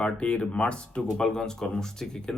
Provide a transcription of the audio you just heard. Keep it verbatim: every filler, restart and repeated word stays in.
পার্টির March two Gopalganj কর্মসূচিকে কেন্দ্র।